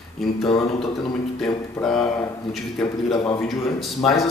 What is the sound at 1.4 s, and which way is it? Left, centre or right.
Speech, centre.